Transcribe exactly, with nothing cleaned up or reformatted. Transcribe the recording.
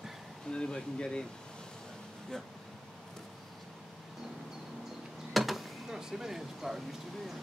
And anybody can get in. Yeah. I don't see many of these used to do you?